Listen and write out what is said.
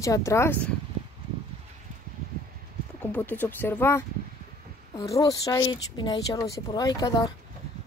A tras, cum puteți observa, ros și aici, bine, aici ros e poroaica, dar.